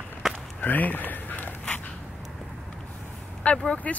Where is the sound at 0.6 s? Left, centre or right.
Left.